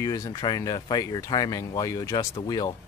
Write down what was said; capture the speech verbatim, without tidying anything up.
Isn't trying to fight your timing while you adjust the wheel.